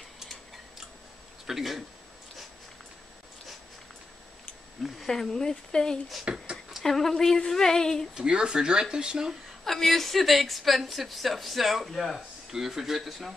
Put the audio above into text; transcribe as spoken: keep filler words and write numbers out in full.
It's pretty good. Mm. Emily's face. Emily's face. Do we refrigerate this now? I'm used to the expensive stuff, so. Yes. Do we refrigerate this now?